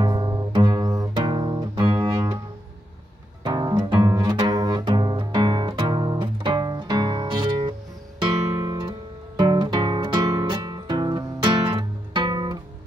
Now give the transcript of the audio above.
(no speech)